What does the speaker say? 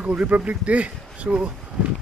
Republic Day. So.